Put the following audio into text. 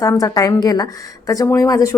आमचा टाईम गेला, त्याच्यामुळे माझं.